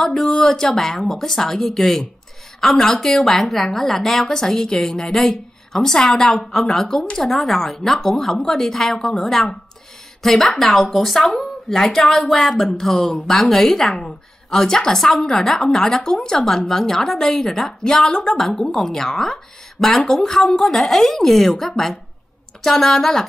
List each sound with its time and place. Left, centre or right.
0.0 s a woman's voice: centre